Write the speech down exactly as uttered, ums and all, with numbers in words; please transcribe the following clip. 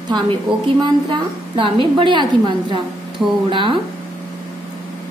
था में ओ की मात्रा, ड़ा में बड़े आ की मात्रा, थोड़ा।